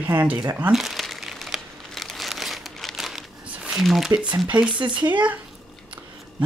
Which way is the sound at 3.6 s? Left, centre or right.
Centre.